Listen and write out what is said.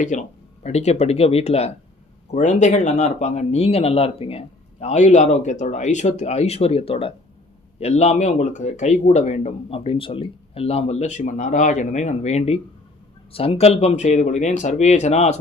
படிக்கணும். படிக்க படிக்க வீட்டில் குழந்தைகள் நல்லா இருப்பாங்க, நீங்கள் நல்லா இருப்பீங்க. ஆயுள் ஆரோக்கியத்தோட ஐஸ்வர்யத்தோட எல்லாமே உங்களுக்கு கைகூட வேண்டும் அப்படின்னு சொல்லி எல்லாம் வல்ல ஸ்ரீமன் நாராயணனை நான் வேண்டி சங்கல்பம் செய்து கொள்கிறேன். சர்வே ஜனா.